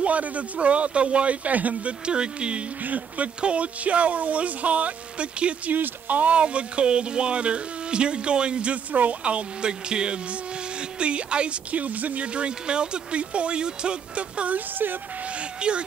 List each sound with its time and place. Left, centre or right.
0.0 s speech: right
2.0 s speech: right
2.8 s speech: right
3.3 s speech: right
5.7 s speech: right
6.3 s speech: right
14.5 s speech: right
15.6 s speech: right